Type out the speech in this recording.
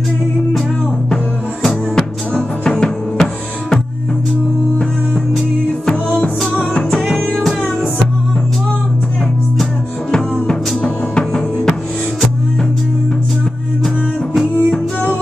Out the hand of pain. I know I may fall someday when someone takes their love away. Time and time I've been the